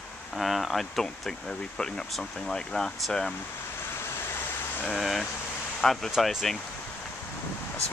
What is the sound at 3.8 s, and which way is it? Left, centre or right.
Vehicle, left.